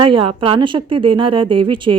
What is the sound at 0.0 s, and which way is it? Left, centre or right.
A woman's voice, right.